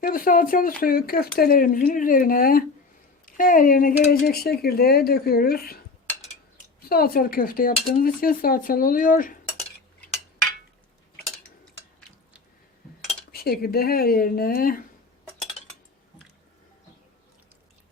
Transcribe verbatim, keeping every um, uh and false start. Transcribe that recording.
Ve bu salçalı suyu köftelerimizin üzerine her yerine gelecek şekilde döküyoruz. Salçalı köfte yaptığımız için salçalı oluyor. Bu şekilde her yerine.